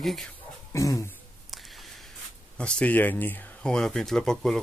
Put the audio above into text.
Azt így ennyi. Holnap itt lepakolok.